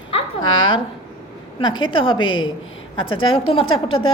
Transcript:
আর না খেতে হবে। আচ্ছা যাই হোক, তোমার চাকরটা।